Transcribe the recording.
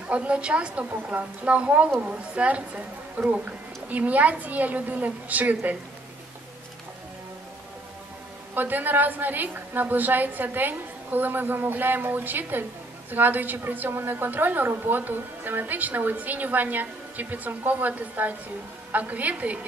Одночасно поклав на голову, серце, руки. Ім'я цієї людини – вчитель. Один раз на рік наближається день, коли ми вимовляємо "учитель", згадуючи при цьому не контрольну роботу, тематичне оцінювання чи підсумкову атестацію, а квіти.